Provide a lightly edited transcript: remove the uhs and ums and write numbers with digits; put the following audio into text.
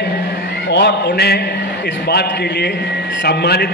और उन्हें इस बात के लिए सम्मानित।